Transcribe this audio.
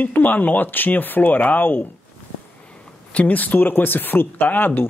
Sinto uma notinha floral que mistura com esse frutado.